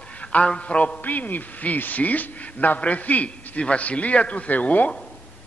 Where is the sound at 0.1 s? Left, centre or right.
Left.